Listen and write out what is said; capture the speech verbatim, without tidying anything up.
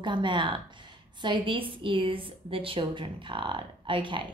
Come out. So this is the children card. Okay.